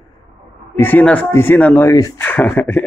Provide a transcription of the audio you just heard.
Piscinas, piscinas no he visto.